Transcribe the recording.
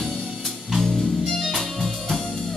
(no speech)